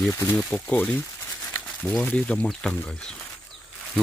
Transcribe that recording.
Dia punya pokok ni, buah dia dah matang guys.